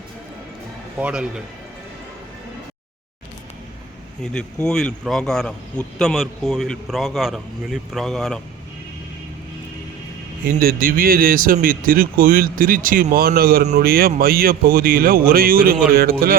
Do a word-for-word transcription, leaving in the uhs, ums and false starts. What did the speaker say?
பாடல்கள். இது கோவில் பிராகாரம், உத்தமர் கோவில் பிராகாரம், வெளி பிராகாரம். இந்த திவ்ய தேசம் இத்திருக்கோவில் திருச்சி மாநகரனுடைய மைய பகுதியில் உறையூருங்கிற இடத்துல.